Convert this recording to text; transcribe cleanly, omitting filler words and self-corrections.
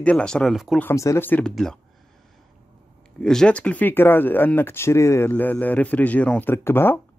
ديال 10,000، كل 5000 سير بدلها. جاتك الفكرة انك تشري ال réfrigérant تركبها.